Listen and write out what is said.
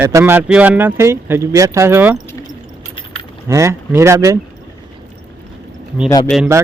તમારે પીવાનું નથી? હજુ બેઠા છો? હે મીરાબેન? મીરાબેન.